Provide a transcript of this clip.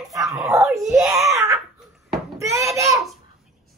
Oh yeah! Baby!